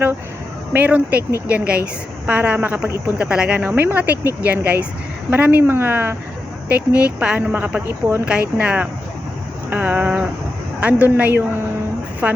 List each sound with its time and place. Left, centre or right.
0.7 s speech: right
3.7 s speech: right
6.7 s speech: centre; by 8.2 s right
8.2 s speech: centre
9.6 s a sound: right
10.8 s speech: centre